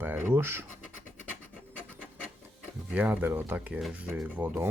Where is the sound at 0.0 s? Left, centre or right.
Right.